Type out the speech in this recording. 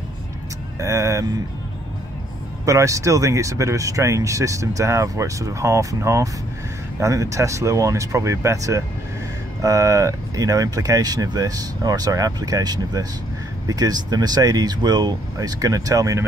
But I still think it's a bit of a strange system to have where it's sort of half and half. I think the Tesla one is probably a better, you know, implication of this, or sorry, application of this, because the Mercedes is going to tell me in a